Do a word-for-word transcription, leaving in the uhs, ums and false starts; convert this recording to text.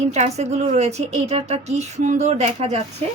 টার্সেলগুলো রয়েছে, এইটাটা কি সুন্দর দেখা যাচ্ছে।